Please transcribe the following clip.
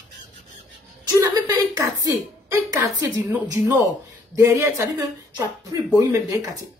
Tu n'as même pas un quartier du nord. Derrière, ça veut dire que tu as pris Boeing même d'un quartier.